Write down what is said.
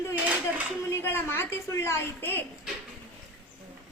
ಹೇಳಿದ ಋಷಿಮುನಿಗಳ ಮಾತೆ ಸುಳ್ಳಾಯಿತೆ?